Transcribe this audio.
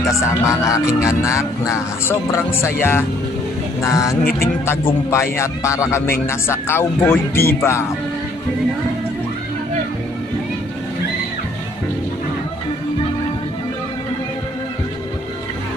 Kasama ang aking anak na sobrang saya na ngiting tagumpay at para kaming nasa Cowboy Bebop.